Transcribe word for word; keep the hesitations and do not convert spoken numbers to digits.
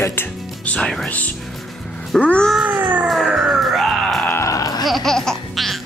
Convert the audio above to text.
Cyrus.